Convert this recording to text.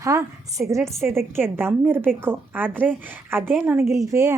ಹಾಂ, ಸಿಗರೇಟ್ ಸೇದೋಕ್ಕೆ ದಮ್ ಇರಬೇಕು, ಆದರೆ ಅದೇ ನನಗಿಲ್ವೇ.